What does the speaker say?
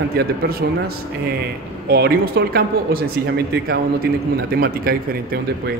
Cantidad de personas, o abrimos todo el campo o sencillamente cada uno tiene como una temática diferente donde pueden.